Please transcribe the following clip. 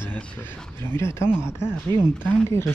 Pero mirá, estamos acá arriba de un tanque.